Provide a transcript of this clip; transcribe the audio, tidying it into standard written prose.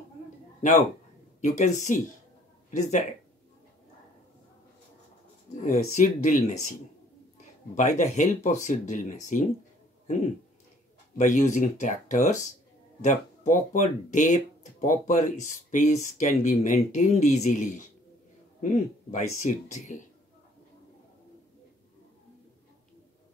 Now you can see it is the seed drill machine. By the help of seed drill machine, by using tractors, the proper depth, proper space can be maintained easily by seed drill.